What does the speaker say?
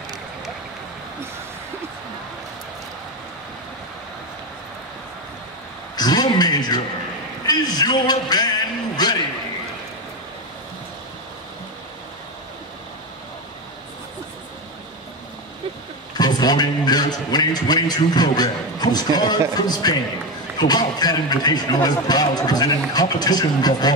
Drum major, is your band ready? Performing their 2022 program, Coast Guard from Spain, the Wildcat Invitational is proud to present in competition performance.